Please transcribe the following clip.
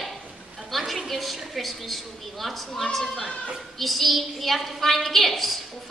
A bunch of gifts for Christmas will be lots and lots of fun. You see, we have to find the gifts. We'll